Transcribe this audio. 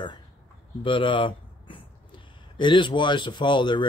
But it is wise to follow their